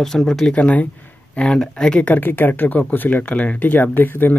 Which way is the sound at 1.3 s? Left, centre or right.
Centre.